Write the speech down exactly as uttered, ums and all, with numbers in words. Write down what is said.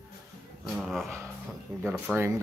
Uh, we've got a frame.